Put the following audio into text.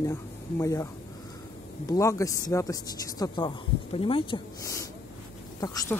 Моя благость, святость и чистота. Понимаете? Так что.